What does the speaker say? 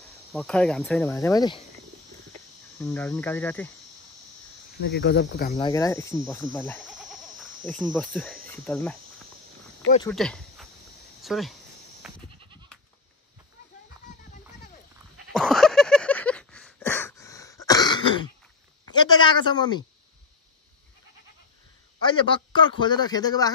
भर्खरै घाम छैन भनेको थिएँ मैले, गाडी निकालिरहेको थिएँ, निकै गजबको घाम लागेर एकछिन बस्नु पर्ला, एकछिन बस्छु शीतलमा। ओ छुट्टे छोरे। यता गएको छ मम्मी, अहिले भर्खर खोजेर खेदेको भए।